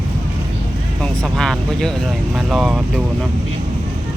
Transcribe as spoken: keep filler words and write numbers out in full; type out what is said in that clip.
ตรงสะพานก็เยอะเลยมารอดูเนาะ